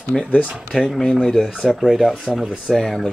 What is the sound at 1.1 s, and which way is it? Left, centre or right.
Speech, centre.